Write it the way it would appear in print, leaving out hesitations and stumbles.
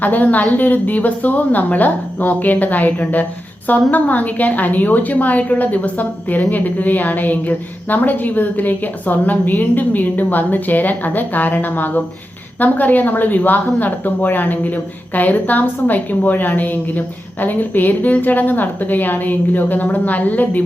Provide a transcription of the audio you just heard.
അതിന് നല്ലൊരു ദിവസവും നമ്മൾ നോക്കേണ്ടതായിട്ടുണ്ട്. സ്വർണം വാങ്ങിക്കാൻ അനുയോജ്യമായിട്ടുള്ള ദിവസം തിരഞ്ഞെടുക്കുകയാണ് എങ്കിൽ നമ്മുടെ ജീവിതത്തിലേക്ക് സ്വർണം വീണ്ടും വീണ്ടും വന്നു ചേരാൻ അത് കാരണമാകും. നമുക്കറിയാം, നമ്മൾ വിവാഹം നടത്തുമ്പോഴാണെങ്കിലും കയറി താമസം വയ്ക്കുമ്പോഴാണെങ്കിലും അല്ലെങ്കിൽ പേരിടൽ ചടങ്ങ് നടത്തുകയാണെങ്കിലും ഒക്കെ നമ്മൾ നല്ല